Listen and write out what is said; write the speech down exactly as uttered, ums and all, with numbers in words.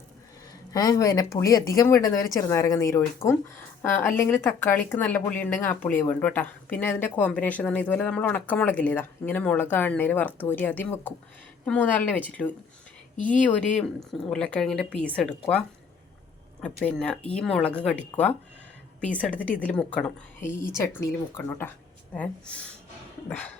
ഏ പിന്നെ പുളി അധികം വേണ്ടുന്നവർ ചെറുനാരങ്ങ നീരൊഴിക്കും. അല്ലെങ്കിൽ തക്കാളിക്ക് നല്ല പുളി ഉണ്ടെങ്കിൽ ആ പുളിയെ വേണ്ടു കേട്ടോ. പിന്നെ അതിന്റെ കോമ്പിനേഷൻ തന്നെ ഇതുപോലെ നമ്മൾ ഉണക്കമുളകില്ലേ, ഇതാ ഇങ്ങനെ മുളക് എണ്ണയിൽ വറുത്ത് കോരി ആദ്യം വെക്കും. ഞാൻ മൂന്നാലിനെ വെച്ചിട്ടുള്ളൂ. ഈ ഒരു ഉരുളക്കിഴങ്ങിന്റെ പീസ് എടുക്കുക, പിന്നെ ഈ മുളക് കടിക്കുക, പീസ് എടുത്തിട്ട് ഇതിൽ മുക്കണം, ഈ ചട്നിയിൽ മുക്കണം കേട്ടോ. ഏ.